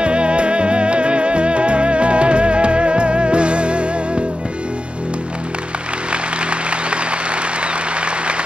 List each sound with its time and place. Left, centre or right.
0.0 s music: right
6.5 s music: right
7.6 s applause: right